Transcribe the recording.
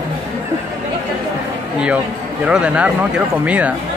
Y yo, quiero ordenar, ¿no? Quiero comida.